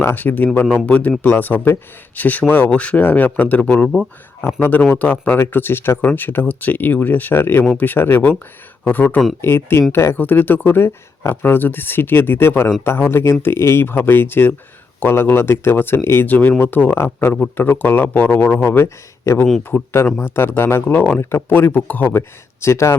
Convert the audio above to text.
80 দিন বা 90 দিন প্লাস হবে, সে সময় অবশ্যই আমি আপনাদের বলবো আপনাদের মতো আপনারা একটু চেষ্টা করেন। সেটা হচ্ছে ইউরিয়া সার, এমওপি সার এবং রোটন, এই তিনটা একত্রিত করে আপনারা যদি ছিটিয়ে দিতে পারেন তাহলে কিন্তু এইভাবেই যে কলাগুলো দেখতে পাচ্ছেন এই জমির মতো আপনার ভুট্টারও কলা বড় বড় হবে এবং ভুট্টার মাথার দানাগুলো অনেকটা পরিপক্ক হবে, যেটা।